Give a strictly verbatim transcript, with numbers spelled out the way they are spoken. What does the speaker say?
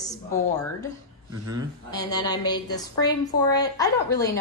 Board. Mm-hmm. And then I made this frame for it. I don't really know.